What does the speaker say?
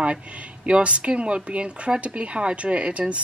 Your skin will be incredibly hydrated and